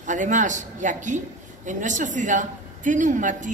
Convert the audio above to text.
Además, y aquí, en nuestra ciudad, tiene un matiz.